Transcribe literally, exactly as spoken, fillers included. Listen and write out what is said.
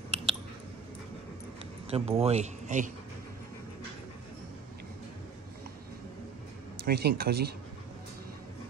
Good boy. Hey. What do you think, Cozy?